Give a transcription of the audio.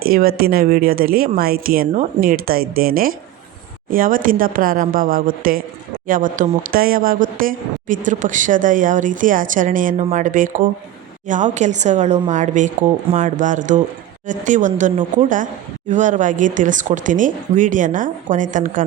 ಇವತ್ತಿನ ವಿಡಿಯೋದಲ್ಲಿ ಮಾಹಿತಿಯನ್ನು ನೀಡ್ತಾ ಇದ್ದೇನೆ. ಯಾವತ್ತಿಂದ ಪ್ರಾರಂಭವಾಗುತ್ತೆ, ಯಾವತ್ತು ಮುಕ್ತಾಯವಾಗುತ್ತೆ, ಪಿತೃಪಕ್ಷದ ಯಾವ ರೀತಿ ಆಚರಣೆಯನ್ನು ಮಾಡಬೇಕು, ಯಾವ ಕೆಲಸಗಳು ಮಾಡಬೇಕು, ಮಾಡಬಾರ್ದು, ಪ್ರತಿಯೊಂದನ್ನು ಕೂಡ ವಿವರವಾಗಿ ತಿಳಿಸ್ಕೊಡ್ತೀನಿ. ವಿಡಿಯೋನ ಕೊನೆ ತನಕ.